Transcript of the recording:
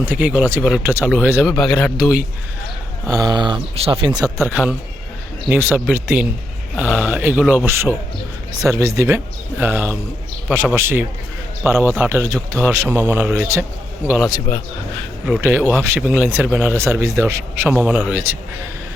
থেকেই গলাচিপা রুটটা চালু হয়ে যাবে। বাগেরহাট 2, সাফিন সাত্তার খান, নিউ সাব্বির 3, এগুলো অবশ্য সার্ভিস দিবে। পাশাপাশি পারাবত 8-এর যুক্ত হওয়ার সম্ভাবনা রয়েছে। গলাচিপা রুটে ওহাব শিপিং লাইন্সের ব্যানারে সার্ভিস দেওয়ার সম্ভাবনা রয়েছে।